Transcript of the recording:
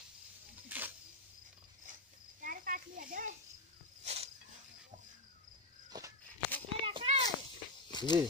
जी।